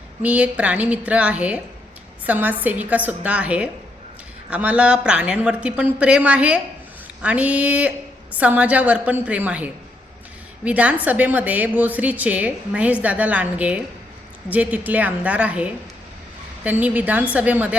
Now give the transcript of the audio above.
मी एक प्राणीमित्र आहे, समाजसेविकासुद्धा आहे. आम्हाला प्राण्यांवरती पण प्रेम आहे आणि समाजावर पण प्रेम आहे. विधानसभेमध्ये भोसरीचे महेशदादा लांडगे जे तिथले आमदार आहे, त्यांनी विधानसभेमध्ये.